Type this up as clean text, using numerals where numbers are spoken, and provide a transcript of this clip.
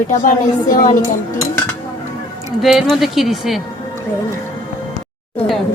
এটা বানাইছে অনেক আন্টি। দইয়ের মধ্যে কি দিছে?